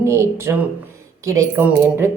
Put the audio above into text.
முன்னேற்றம் கிடைக்கும் என்று.